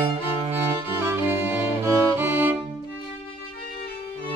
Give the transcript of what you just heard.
(no speech)